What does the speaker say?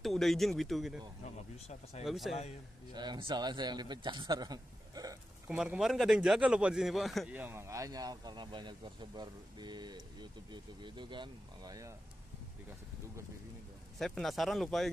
Itu udah izin gitu gitu. Oh, nggak bisa, saya Nggak bisa ya? Salahin. Iya. Saya yang salah, saya yang dipecat sekarang. Kemarin-kemarin gak ada yang jaga loh Pak di sini Pak. Iya, makanya karena banyak tersebar di YouTube itu kan, makanya dikasih petugas di sini dong. Saya penasaran loh Pak.